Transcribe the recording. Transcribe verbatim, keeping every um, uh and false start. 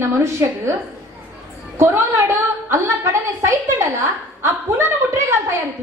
ಮನುಷ್ಯಗ್ ಕೊರೋನಾಡು ಅಲ್ಲ ಕಡನೆ ಸೈತಂಡಲ ಆ ಪುನಃ ಮುಟ್ರೆಗಾಲ್ ತಯಾರಿತ್ತು.